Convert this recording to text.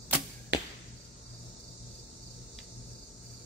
(no speech)